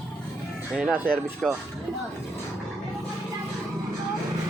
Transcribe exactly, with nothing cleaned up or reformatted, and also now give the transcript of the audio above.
Ayan na, service ko.